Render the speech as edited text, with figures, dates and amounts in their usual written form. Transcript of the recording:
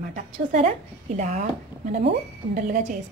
చూసారా, ఇలా మనము ఉండలుగా చేసి.